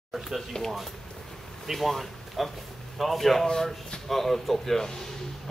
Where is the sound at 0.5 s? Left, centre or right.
Left.